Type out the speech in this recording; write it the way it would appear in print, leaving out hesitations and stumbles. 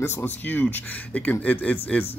This one's huge. It's